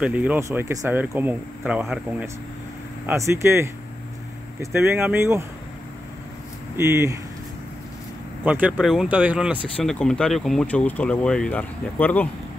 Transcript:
Peligroso, hay que saber cómo trabajar con eso. Así que esté bien, amigo, y cualquier pregunta déjelo en la sección de comentarios, con mucho gusto le voy a ayudar, ¿de acuerdo?